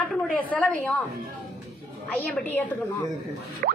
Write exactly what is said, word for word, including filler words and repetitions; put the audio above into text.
நாட்டினுடைய செலவையும் ஐயம்பட்டி ஏத்துக்கணும்.